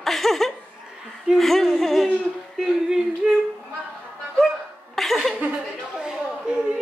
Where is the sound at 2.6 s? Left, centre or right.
Centre.